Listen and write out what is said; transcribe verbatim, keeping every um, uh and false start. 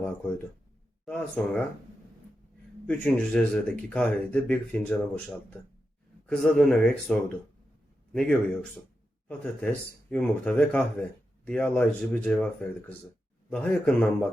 Koydu. Daha sonra üçüncü cezvedeki kahveyi de bir fincana boşalttı. Kıza dönerek sordu. Ne görüyorsun? Patates, yumurta ve kahve diye alaycı bir cevap verdi kızı. Daha yakından bak.